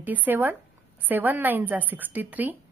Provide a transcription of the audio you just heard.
27, 7 9 za 63.